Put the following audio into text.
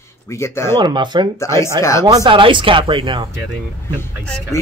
We get that. I want a muffin. The ice cap. I want that ice cap right now. Getting an ice cap.